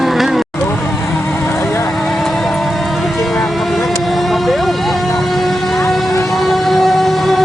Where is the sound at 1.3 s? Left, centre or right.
Left.